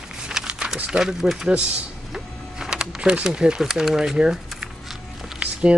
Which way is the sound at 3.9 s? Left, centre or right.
Centre.